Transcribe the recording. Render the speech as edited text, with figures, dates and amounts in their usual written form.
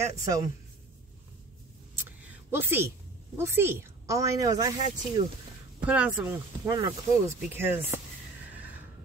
So we'll see. We'll see. All I know is I had to put on some warmer clothes because